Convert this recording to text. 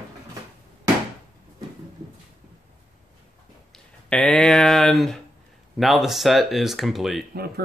And now the set is complete.